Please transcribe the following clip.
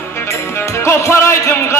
Qoparaydım.